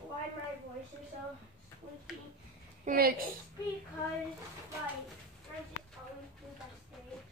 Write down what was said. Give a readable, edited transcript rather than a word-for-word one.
Why my voice is so squeaky? He makes It's because, like, I'm just going through that stage.